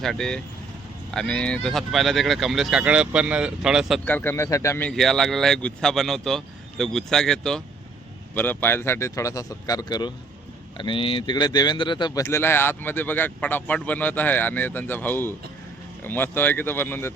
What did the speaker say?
साठी. आणि तसाच पाहिला तिकडे कमलेश काकडं पण थोडा सत्कार करण्यासाठी आम्ही घ्यायला लागलेला आहे. गुच्छा बनवतो, तो गुच्छा घेतो. बरं, पायलसाठी थोडासा सत्कार करू. आणि तिकडे देवेंद्र तर बसलेला आहे आतमध्ये, बघा पटापट बनवत आहे. आणि त्यांचा भाऊ मस्तपैकी तो बनवून देत.